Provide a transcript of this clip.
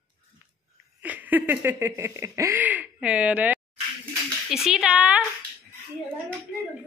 अरे इशिता।